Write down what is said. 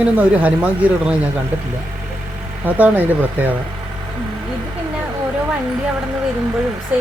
ഇങ്ങനെയൊന്നും ഒരു ഹനുമാൻ ഗീർ ഇടണത് ഞാൻ കണ്ടിട്ടില്ല. അതാണ് അതിന്റെ പ്രത്യേകത. ഇത് പിന്നെ ഓരോ വണ്ടി അവിടെ നിന്ന് വരുമ്പോഴും.